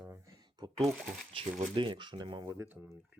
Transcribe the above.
Потоку чи води. Якщо нема води, то нам не включить.